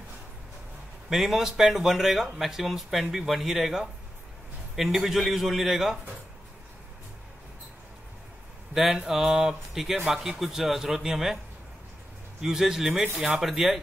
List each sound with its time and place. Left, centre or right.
1.1 s speech: centre
8.7 s a man's voice: centre
12.4 s a man's voice: centre